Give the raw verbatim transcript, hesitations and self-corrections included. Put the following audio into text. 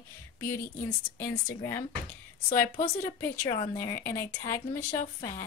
Beauty inst- Instagram. So I posted a picture on there and I tagged Michelle Phan.